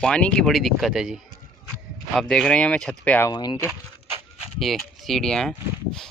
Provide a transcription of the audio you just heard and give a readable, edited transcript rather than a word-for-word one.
पानी की बड़ी दिक्कत है जी। आप देख रहे हैं मैं छत पे आया हुआ हूँ इनके, ये सीढ़ियाँ हैं।